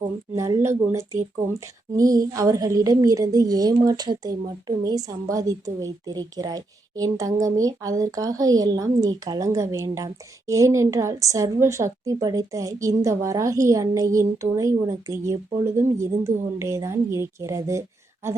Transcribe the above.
நல்ல குணத்திற்கும் நீ அவர்களிடம் இருந்து ஏமாற்றத்தை மட்டுமே சம்பாதித்து வைத்திருக்கிறாய். என் தங்கமே, அதற்காக எல்லாம் நீ கலங்க வேண்டாம். ஏனென்றால் சர்வ சக்தி படைத்த இந்த வராகி அன்னையின் துணை உனக்கு எப்பொழுதும் இருந்து கொண்டேதான் இருக்கிறது.